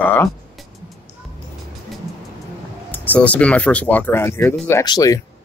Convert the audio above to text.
So this will be my first walk around here. This is actually